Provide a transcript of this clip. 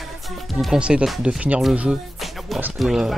Je vous conseille de finir le jeu parce que